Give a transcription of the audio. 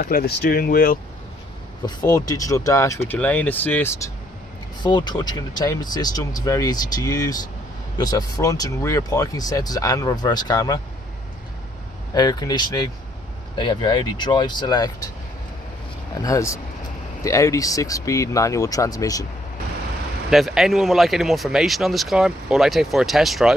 Leather steering wheel, the full digital dash with your lane assist, full touch entertainment system, it's very easy to use. You also have front and rear parking sensors and reverse camera, air conditioning. There you have your Audi Drive Select, and has the Audi 6-speed manual transmission. Now, if anyone would like any more information on this car or like to take for a test drive,